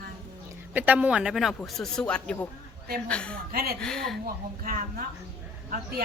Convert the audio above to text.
เป็นตาม่วนนะพี่น้องผู้สุดๆอยู่ผู้ เต็มห่มม่วงแค่ไหนที่ห่มม่วงห่มคามเนาะเอาเตียง